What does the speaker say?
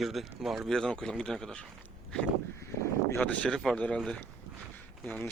Girdi. Var bir ezan okuyalım gidene kadar. Bir hadis-i şerif vardı herhalde. Yanlış.